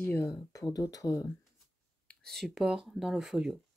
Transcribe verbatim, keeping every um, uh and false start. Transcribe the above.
euh, pour d'autres supports dans le folio.